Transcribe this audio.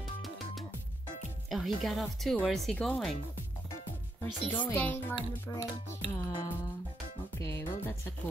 Oh, he got off too. Where is he going? Where's he going? He's staying on the bridge. Oh, okay. Well, that's a cool.